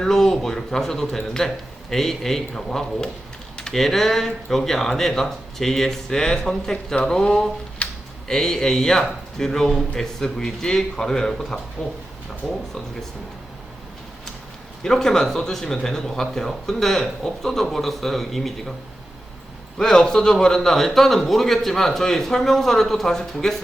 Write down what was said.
Hello 뭐 이렇게 하셔도 되는데 AA라고 하고 얘를 여기 안에다 JS의 선택자로 AA야 draw SVG 괄호 열고 닫고 라고 써주겠습니다. 이렇게만 써주시면 되는 것 같아요. 근데 없어져 버렸어요, 이미지가. 왜 없어져 버렸나? 일단은 모르겠지만 저희 설명서를 또 다시 보겠습니다.